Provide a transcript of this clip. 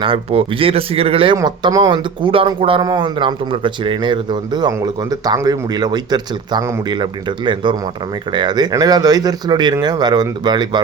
இப்போ விஜய் ரசிகர்களே மொத்தமாக வந்து கூடாரம் கூடாரமாக வந்து நாம் தமிழர் கட்சியில் இணையிறது வந்து அவங்களுக்கு வந்து தாங்கவே முடியல, வைத்தறிச்சல் தாங்க முடியல அப்படின்றதுல எந்த ஒரு மாற்றமே கிடையாது. எனவே அந்த வைத்தறிச்சலோடு இருங்க, வேற வந்து.